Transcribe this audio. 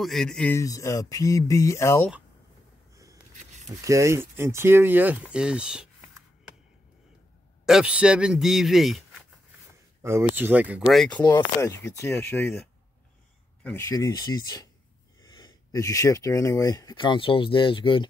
It is a PBL. Okay, interior is F7DV, which is like a gray cloth. As you can see, I'll show you the kind of shitty seats. There's your shifter anyway. The console's there is good.